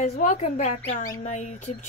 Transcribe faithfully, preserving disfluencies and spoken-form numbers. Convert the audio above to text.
Guys, welcome back on my YouTube